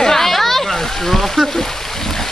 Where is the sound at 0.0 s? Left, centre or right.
Centre.